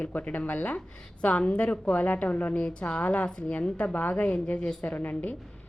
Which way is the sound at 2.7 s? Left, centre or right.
Left.